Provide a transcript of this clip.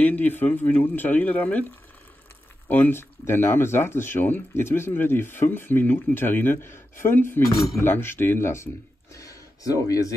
Die 5-Minuten-Terrine damit. Und der Name sagt es schon, jetzt müssen wir die 5-Minuten-Terrine 5 Minuten lang stehen lassen. So, wie ihr seht,